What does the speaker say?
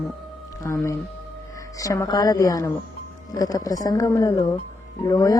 ఆమేన్. శ్రమకాల ధ్యానము. గత ప్రసంగములలో లోయ.